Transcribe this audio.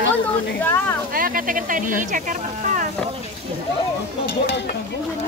Ayo kata-kata di Ceker Merta.